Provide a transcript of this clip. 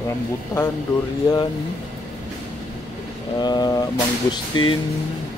Rambutan, durian, mangustin.